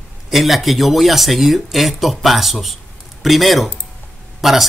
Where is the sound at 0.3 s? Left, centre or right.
Centre.